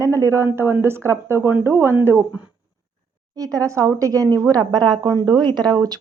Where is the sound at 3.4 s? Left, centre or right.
Right.